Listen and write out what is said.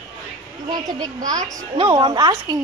You want the big box? No, I'm asking.